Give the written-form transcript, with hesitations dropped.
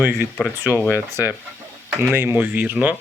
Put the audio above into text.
Ну і відпрацьовує це неймовірно.